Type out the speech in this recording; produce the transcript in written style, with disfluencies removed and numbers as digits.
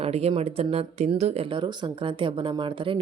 ಅಡುಗೆ ಮಾಡಿದ್ದನ್ನು ತಿಂದು ಎಲ್ಲರೂ ಸಂಕ್ರಾಂತಿ ಹಬ್ಬನ ಮಾಡ್ತಾರೆ.